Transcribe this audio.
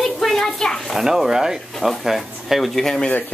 I know, right? Okay. Hey, would you hand me that?